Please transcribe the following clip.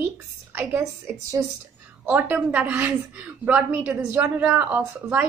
I guess it's just autumn that has brought me to this genre of